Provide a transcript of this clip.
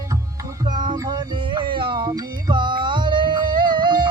तुका म्हणे आम्ही बाळे.